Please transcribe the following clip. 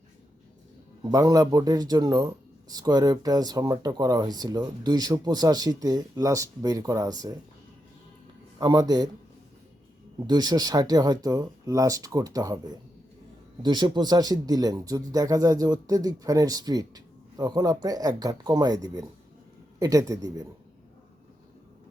বাংলা বোর্ডের জন্য square wave ট্রান্সফরমারটা করা হয়েছিল 285-তে লাস্ট বের করা আছে। আমাদের 260-এ হয়তো লাস্ট করতে হবে। 285 দিলেন, যদি দেখা যায় যে অত্যধিক ফ্যানের স্পিড, তখন আপনি এক ঘাট কমায় দিবেন, এটাতে দিবেন।